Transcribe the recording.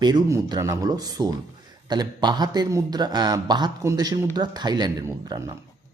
পেরুর মুদ্রার নাম হলো সোল। তাহলে বাহাতের মুদ্রা, বাহাত কোন দেশের মুদ্রা? থাইল্যান্ডের মুদ্রার নাম।